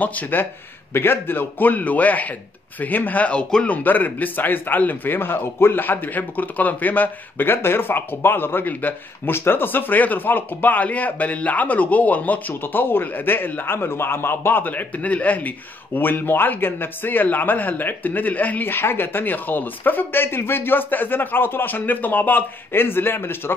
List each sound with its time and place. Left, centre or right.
0.0 s a man's voice: left
0.9 s a man's voice: left
9.3 s a man's voice: left
14.6 s a man's voice: left
18.7 s speech: left